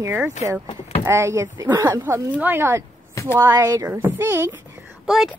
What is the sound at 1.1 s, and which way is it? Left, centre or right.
Speech, right.